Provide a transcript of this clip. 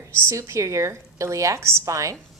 Superior iliac spine.